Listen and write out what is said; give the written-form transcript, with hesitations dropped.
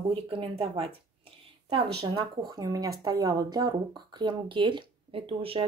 Рекомендовать. Также на кухне у меня стояла для рук крем-гель. Это уже